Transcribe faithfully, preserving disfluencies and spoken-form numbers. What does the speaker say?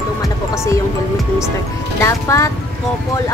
Luma na po kasi yung helmet ni Mister Dapat couple.